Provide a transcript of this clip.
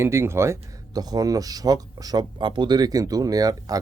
Trending হয়, তখন সব আপুদেরই কিন্তু নেয়ার।